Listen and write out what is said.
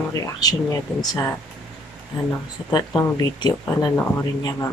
Reaction niya dun sa ano, sa tatlong video, panonoorin niya.